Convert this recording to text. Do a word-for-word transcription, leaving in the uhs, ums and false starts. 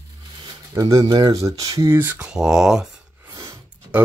And then there's a cheesecloth.